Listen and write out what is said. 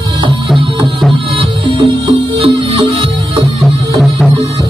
(no speech)